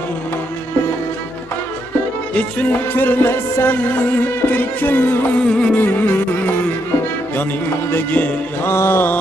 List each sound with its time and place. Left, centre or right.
2.3 s music: left
5.4 s music: centre
5.8 s music: left
7.9 s music: left